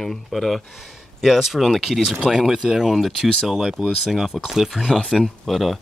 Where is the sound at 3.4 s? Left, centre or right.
Centre.